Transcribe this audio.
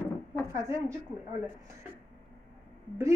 Vou fazer um de comer, olha.